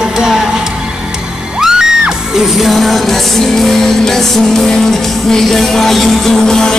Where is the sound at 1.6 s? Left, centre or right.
Centre.